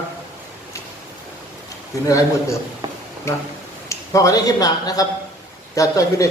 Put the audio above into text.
กินได้หลายมื้อเติบนะ พ้อกันในคลิปหน้านะครับ จะจ้อยพี่เด็ก